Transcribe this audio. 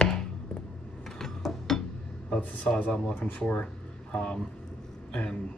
That's the size I'm looking for. And